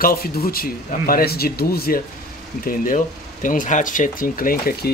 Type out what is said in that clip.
Call of Duty aparece de dúzia, entendeu? Tem uns Ratchet & Clank aqui.